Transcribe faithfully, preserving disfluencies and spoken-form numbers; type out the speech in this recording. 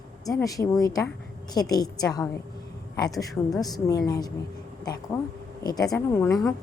যেন সিমুইটা খেতে ইচ্ছা হবে, এত সুন্দর স্মেল আসবে। দেখো, এটা যেন মনে হয়।